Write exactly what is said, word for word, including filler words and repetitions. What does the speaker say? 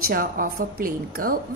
Of a plane curve.